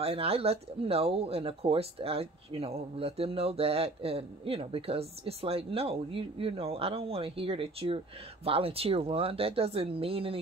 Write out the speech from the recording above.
And I let them know, and of course, I let them know that, and, because it's like, no, I don't want to hear that you're volunteer run. That doesn't mean anything.